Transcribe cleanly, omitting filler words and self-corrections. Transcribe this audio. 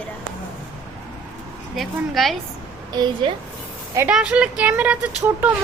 দেখুন গাইস, এই যে এটা আসলে ক্যামেরাতে ছোট।